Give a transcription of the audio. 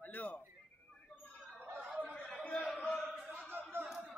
Hello.